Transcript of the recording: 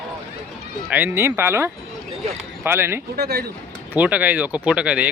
అయింది పాలు? పాలేని పూటకు 5, ఒక పూటకు 5.